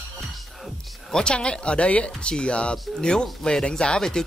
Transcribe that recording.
Có chăng ấy, ở đây ấy, chỉ nếu về đánh giá về tiêu.